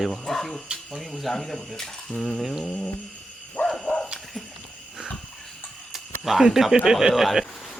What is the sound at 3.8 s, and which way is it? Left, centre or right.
Dog, left.